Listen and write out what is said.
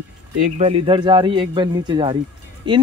एक बैल इधर जा रही, एक बैल नीचे जा रही। इन।